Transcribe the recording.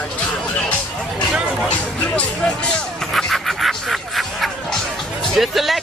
Just to let